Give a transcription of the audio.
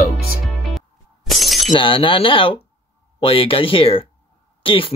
Now, now, now. What you got here? Give